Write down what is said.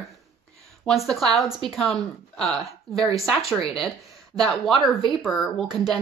Once the clouds become very saturated, that water vapor will condense.